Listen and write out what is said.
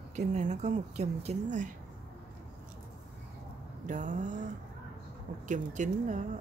Trên này nó có một chùm chín này. Đó, một chùm chín đó.